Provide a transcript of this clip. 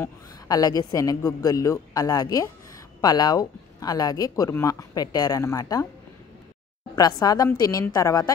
అలాగే శనగగుగ్గుళ్ళు, అలాగే పలావ్, అలాగే కుర్మా పెట్టారనమాట. ప్రసాదం తినిన తర్వాత.